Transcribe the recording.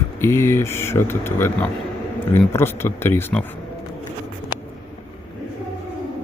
І що тут видно? Він просто тріснув.